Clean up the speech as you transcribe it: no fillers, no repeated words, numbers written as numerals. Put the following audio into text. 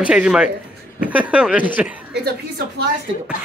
Changing my... It's a piece of plastic.